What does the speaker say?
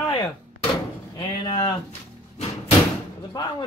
And the bottom.